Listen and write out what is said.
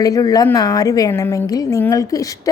മുകളിലുള്ള നാര് വേണമെങ്കിൽ നിങ്ങൾക്ക്.